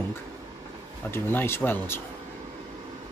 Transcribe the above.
I do a nice weld.